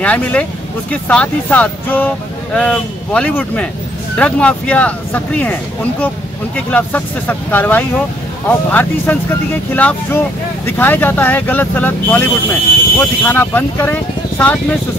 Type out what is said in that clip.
न्याय मिले। उसके साथ ही साथ जो बॉलीवुड में ड्रग माफिया सक्रिय हैं उनके खिलाफ सख्त से सख्त कार्रवाई हो और भारतीय संस्कृति के खिलाफ जो दिखाया जाता है गलत सलत बॉलीवुड में वो दिखाना बंद करें। साथ में।